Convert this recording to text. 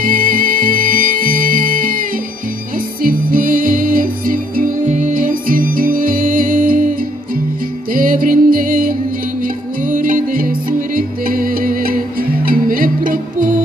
Así fue, así fue, así fue. Te brindé la mejor de la suerte. Me propuse.